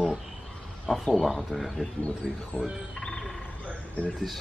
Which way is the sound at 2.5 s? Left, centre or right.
Left.